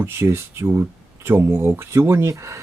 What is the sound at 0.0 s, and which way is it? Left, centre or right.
Speech, right.